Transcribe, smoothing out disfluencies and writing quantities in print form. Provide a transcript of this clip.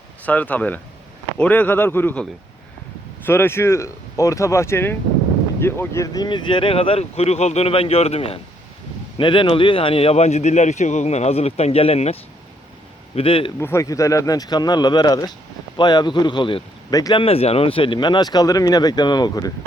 Sarı tabela. Oraya kadar kuyruk oluyor. Sonra şu orta bahçenin o girdiğimiz yere kadar kuyruk olduğunu ben gördüm yani. Neden oluyor? Hani yabancı diller yüksekokulu'ndan hazırlıktan gelenler bir de bu fakültelerden çıkanlarla beraber bayağı bir kuyruk oluyordu. Beklenmez yani, onu söyleyeyim. Ben aç kalırım yine beklemem o kuyruğu.